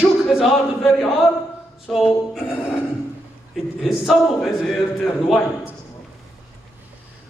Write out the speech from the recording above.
Shook his heart very hard, so some of his hair turned white.